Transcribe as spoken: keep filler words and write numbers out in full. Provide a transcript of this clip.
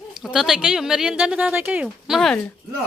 O, tatay kayo, merienda na tatay kayo. Mahal.